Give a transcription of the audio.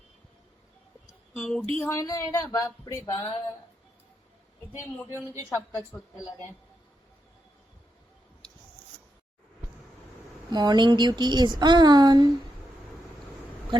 Moody হয় না এরা, বাপরে বাপ, এদের মুডি অনুযায়ী সব কাজ করতে লাগে। Morning duty is on.